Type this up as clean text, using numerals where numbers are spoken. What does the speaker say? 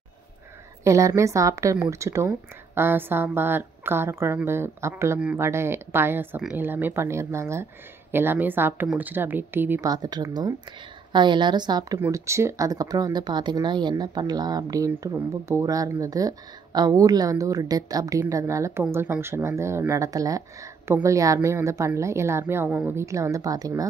எல்லாருமே சாப்பிட்டு முடிச்சிட்டோம். சாம்பார், காரக்குழம்பு, அப்பளம், வடை, பாயாசம் எல்லாமே பண்ணியிருந்தாங்க. எல்லாமே சாப்பிட்டு முடிச்சுட்டு அப்படியே டிவி பார்த்துட்டு இருந்தோம். எல்லோரும் சாப்பிட்டு முடிச்சு அதுக்கப்புறம் வந்து பார்த்திங்கன்னா என்ன பண்ணலாம் அப்படின்ட்டு ரொம்ப போராக இருந்தது. ஊரில் வந்து ஒரு டெத் அப்படின்றதுனால பொங்கல் ஃபங்க்ஷன் வந்து நடத்தலை. பொங்கல் யாருமே வந்து பண்ணல. எல்லாருமே அவங்கவுங்க வீட்டில் வந்து பார்த்திங்கன்னா.